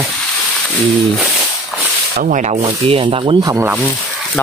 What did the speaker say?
Vì ở ngoài đầu ngoài kia người ta quýnh thòng lọng.